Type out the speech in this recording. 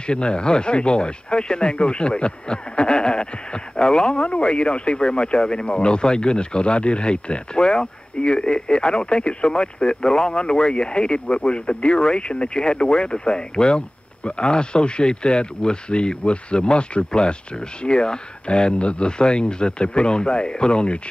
In there. Hush, you boys. Hush in there and go to sleep. Long underwear you don't see very much of anymore. No, thank goodness, because I did hate that. Well, I don't think it's so much the long underwear you hated, but was the duration that you had to wear the thing. Well, I associate that with the mustard plasters. Yeah. And the things that they put on your